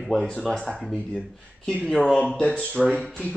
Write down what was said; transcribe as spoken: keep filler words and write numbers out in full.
Midway, so nice happy medium. Keeping your arm dead straight, keeping